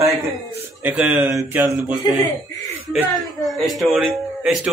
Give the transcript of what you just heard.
एक क्या बोलते हैं, स्टोरी।